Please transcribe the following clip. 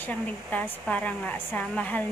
Siyang ligtas para nga sa mahal.